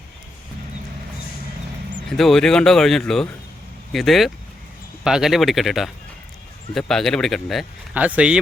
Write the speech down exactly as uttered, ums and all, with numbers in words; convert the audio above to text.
ഇത് ഒരു കണ്ടോ കഴിഞ്ഞിട്ടുള്ളൂ. ഇത് പകല് പിടിക്കട്ടെ കേട്ടോ. ഇത് പകല് പിടിക്കട്ടെ. ആ സെയിം.